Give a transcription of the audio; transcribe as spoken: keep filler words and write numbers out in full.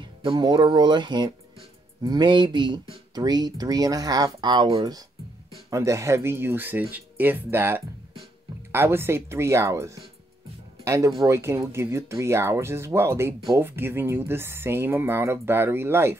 The Motorola Hint, maybe three, three and a half hours under heavy usage, if that. I would say three hours. And the Rowkin will give you three hours as well. They both giving you the same amount of battery life.